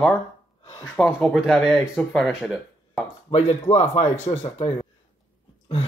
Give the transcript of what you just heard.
Je pense qu'on peut travailler avec ça pour faire un chef-d'œuvre. Ben, il y a de quoi à faire avec ça, certain.